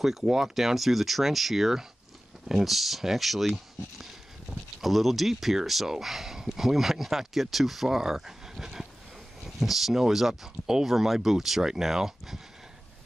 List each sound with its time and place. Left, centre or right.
0.0 s speech: centre